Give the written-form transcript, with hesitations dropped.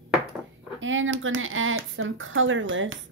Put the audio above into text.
And I'm going to add some colorless.